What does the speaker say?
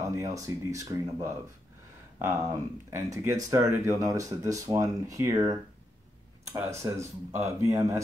On the LCD screen above. And to get started, you'll notice that this one here says VMSD.